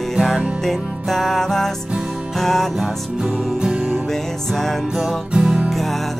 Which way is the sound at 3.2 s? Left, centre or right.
Centre.